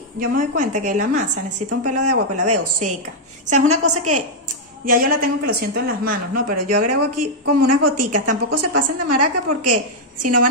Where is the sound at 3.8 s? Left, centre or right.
Right.